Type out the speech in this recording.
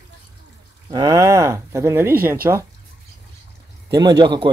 Ah, tá vendo ali, gente, ó? Tem mandioca cortada.